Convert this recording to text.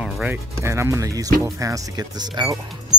All right, and I'm going to use both hands to get this out.